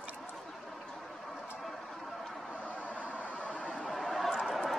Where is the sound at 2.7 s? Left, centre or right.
Left.